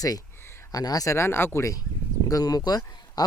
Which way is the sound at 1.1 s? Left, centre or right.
Left.